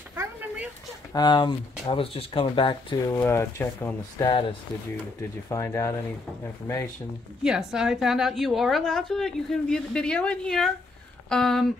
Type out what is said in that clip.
I remember you. I was just coming back to check on the status. Did you find out any information? Yes, I found out you are allowed to. You can view the video in here.